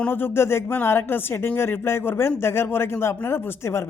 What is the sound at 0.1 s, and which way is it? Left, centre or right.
Speech, left.